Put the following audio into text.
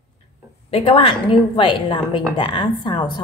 Đây các bạn, như vậy là mình đã xào xong.